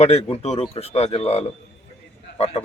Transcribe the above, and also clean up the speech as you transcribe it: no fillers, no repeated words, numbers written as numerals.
ఉమ్మడి గుంటూరు, కృష్ణా జిల్లాలో.